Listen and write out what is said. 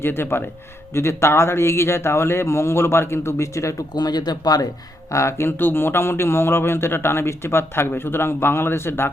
যেতে পারে। যদি তাড়াতাড়ি এগিয়ে যায় তাহলে মঙ্গলবার কিন্তু বৃষ্টিটা একটু কমে যেতে পারে, কিন্তু মোটামুটি মঙ্গলবার পর্যন্ত এটা টানা বৃষ্টিপাত থাকবে। সুতরাং বাংলাদেশের ঢাকা।